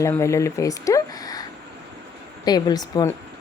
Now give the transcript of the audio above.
అల్లం వెల్లుల్లి paste table spoon.